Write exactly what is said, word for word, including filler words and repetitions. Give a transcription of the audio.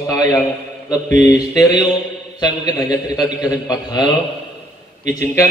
Yang lebih stereo, saya mungkin hanya cerita tiga sampai empat hal. Izinkan.